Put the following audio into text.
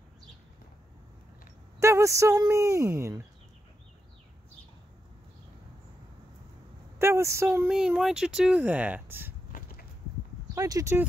That was so mean. That was so mean. Why'd you do that? Why'd you do